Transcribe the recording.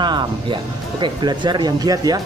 Ya. Oke, belajar yang giat ya.